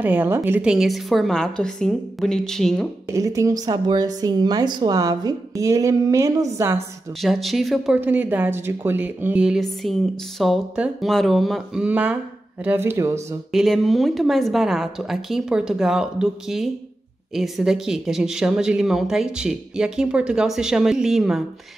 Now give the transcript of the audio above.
Amarela. Ele tem esse formato assim, bonitinho. Ele tem um sabor assim mais suave e ele é menos ácido. Já tive a oportunidade de colher um e ele assim solta um aroma maravilhoso. Ele é muito mais barato aqui em Portugal do que esse daqui, que a gente chama de limão Tahiti. E aqui em Portugal se chama lima.